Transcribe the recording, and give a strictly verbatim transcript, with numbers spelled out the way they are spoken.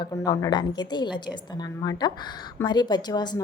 కాకుండా ఉండడానికి అయితే ఇలా చేస్తాను అనమాట. మరి పచ్చివాసన.